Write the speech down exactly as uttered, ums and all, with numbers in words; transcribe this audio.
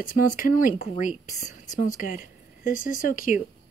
It smells kind of like grapes. It smells good. This is so cute.